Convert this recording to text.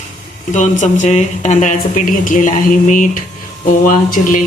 2 चमचे तांदळाचं पीठ घेतलेलं आहे, मीठ, ओवा, चिरलेली.